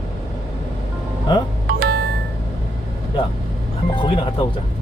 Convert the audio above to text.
어? 야, 한번 거기나 갔다 오자.